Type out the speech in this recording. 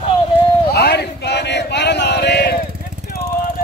ആരിഫ് ഖാനെ പരനാറി.